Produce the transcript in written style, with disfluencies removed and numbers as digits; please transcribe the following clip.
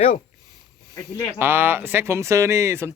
เร็ว ไอ้ที่แรก แซกผมเซอร์นี่สน